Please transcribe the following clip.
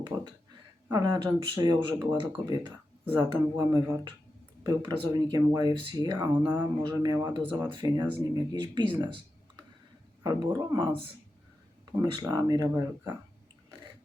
Kłopoty. Ale agent przyjął, że była to kobieta. Zatem włamywacz. Był pracownikiem YFC, a ona może miała do załatwienia z nim jakiś biznes. Albo romans, pomyślała Mirabelka.